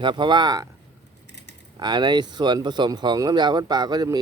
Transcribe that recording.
ครับเพราะว่า ในส่วนผสมของน้ำยาบ้วนปากก็จะมี